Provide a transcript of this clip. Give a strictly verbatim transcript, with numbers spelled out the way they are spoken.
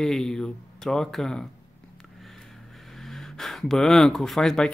Troca banco, faz bike.